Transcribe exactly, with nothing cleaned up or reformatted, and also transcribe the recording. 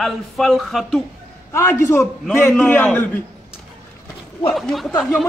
Alfalxatu. Ah, gisoo. Non, bee non. Triangle bi. Waaw, yow oustaz, yow.